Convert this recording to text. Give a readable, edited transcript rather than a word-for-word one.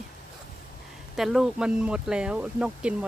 แต่ลูกมันหมดแล้ว นกกินหมด